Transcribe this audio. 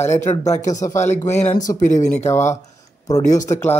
Dilated brachiocephalic vein and superior vena cava produce the